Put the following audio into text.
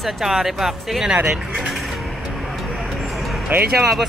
At saka repack. Tingnan natin. Ayun siya mga boss.